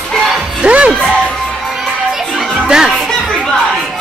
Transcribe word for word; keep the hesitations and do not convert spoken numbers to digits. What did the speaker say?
Dance! Dance! Everybody!